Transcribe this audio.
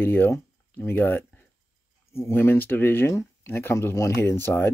Video. And we got women's division. And it comes with one hit inside.